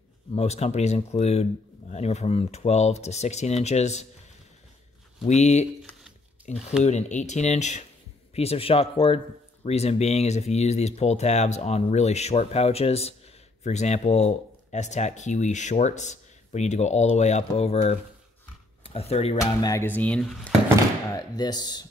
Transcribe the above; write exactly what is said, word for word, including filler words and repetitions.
Most companies include anywhere from twelve to sixteen inches. We include an eighteen inch piece of shock cord. Reason being is if you use these pull tabs on really short pouches, for example, S T A C Kiwi shorts, but you need to go all the way up over a thirty round magazine, uh, this